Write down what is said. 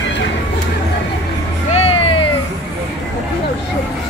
Hey!